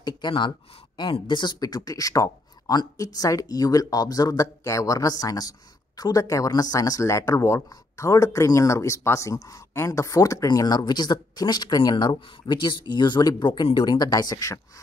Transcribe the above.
Canal, and this is pituitary stalk. On each side you will observe the cavernous sinus. Through the cavernous sinus lateral wall, third cranial nerve is passing, and the fourth cranial nerve, which is the thinnest cranial nerve, which is usually broken during the dissection.